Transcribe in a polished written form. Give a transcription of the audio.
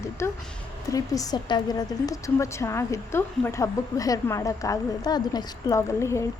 ಇದ್ದು 3 piece set ಆಗಿರೋದ್ರಿಂದ ತುಂಬ ಚೆನ್ನಾಗಿತ್ತು. ಬಟ್ ಹಬ್ಬಕ್ಕೆ ವೇರ್ ಮಾಡೋಕ್ಕಾಗಲಿಲ್ಲ, ಅದು ನೆಕ್ಸ್ಟ್ ವ್ಲಾಗಲ್ಲಿ ಹೇಳ್ತೀನಿ.